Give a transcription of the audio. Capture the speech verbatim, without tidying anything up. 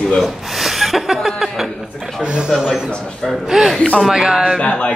Hit that like and subscribe. Oh my god. That like.